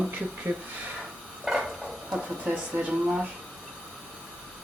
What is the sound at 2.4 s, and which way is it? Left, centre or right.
Speech, right.